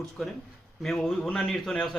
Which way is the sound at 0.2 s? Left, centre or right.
Centre.